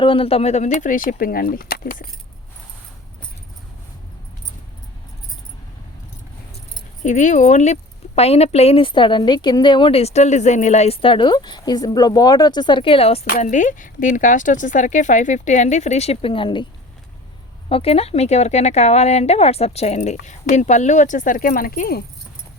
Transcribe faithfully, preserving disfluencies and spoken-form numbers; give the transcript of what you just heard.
ఆరు వందల తొంభై తొమ్మిది ఫ్రీ షిప్పింగ్ అండి. తీసే ఇది ఓన్లీ పైన ప్లెయిన్ ఇస్తాడండి, కింద ఏమో డిజిటల్ డిజైన్ ఇలా ఇస్తాడు. ఈ బార్డర్ వచ్చేసరికి ఇలా వస్తుందండి. దీని కాస్ట్ వచ్చేసరికి ఫైవ్ ఫిఫ్టీ అండి, ఫ్రీ షిప్పింగ్ అండి. ఓకేనా? మీకు ఎవరికైనా కావాలి అంటే వాట్సాప్ చేయండి. దీని పళ్ళు వచ్చేసరికి మనకి.